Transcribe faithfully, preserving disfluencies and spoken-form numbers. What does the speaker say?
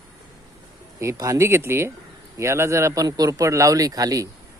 ही फांदी घेतली, याला जर आपण कोरफड लावली खाली.